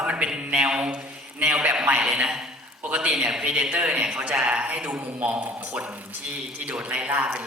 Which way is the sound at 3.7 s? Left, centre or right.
Right.